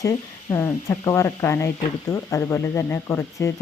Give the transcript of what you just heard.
ചക്ക വറുക്കാനായിട്ടെടുത്തു. അതുപോലെ തന്നെ കുറച്ച്.